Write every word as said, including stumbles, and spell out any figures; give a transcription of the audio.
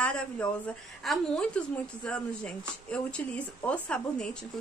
Maravilhosa. Há muitos, muitos anos, gente, eu utilizo o sabonete.